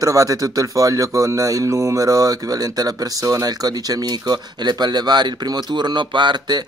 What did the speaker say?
Trovate tutto il foglio con il numero equivalente alla persona, il codice amico e le palle varie. Il primo turno parte.